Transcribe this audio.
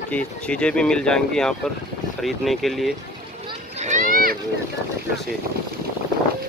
की चीज़ें भी मिल जाएंगी यहाँ पर ख़रीदने के लिए। और जैसे।